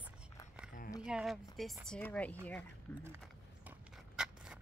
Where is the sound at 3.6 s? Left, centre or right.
Centre.